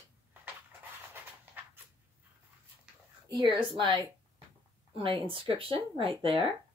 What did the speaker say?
Here's my inscription right there.